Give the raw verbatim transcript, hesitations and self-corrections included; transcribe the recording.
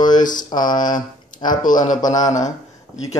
Choice uh, apple and a banana. You can.